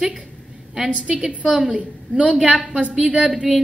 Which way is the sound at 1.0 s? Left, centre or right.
Right.